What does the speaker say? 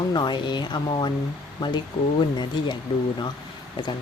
หน่อยอมรมลิกูลนะที่อยากดูเนาะแล้วก็